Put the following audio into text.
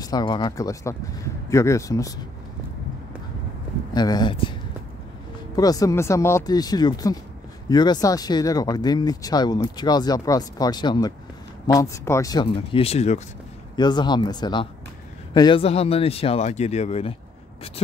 Var arkadaşlar. Görüyorsunuz. Evet. Burası mesela Malatya Yeşilyurt'un yöresel şeyleri var. Demlik çay bulunur. Kiraz yaprağı sipariş alınır. Mantı sipariş alınır. Yeşilyurt. Yazıhan mesela. Ve Yazıhan'dan eşyalar geliyor böyle.